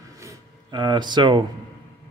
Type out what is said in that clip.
So.